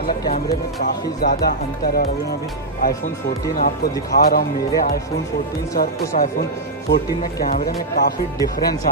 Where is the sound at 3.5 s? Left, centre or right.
Left.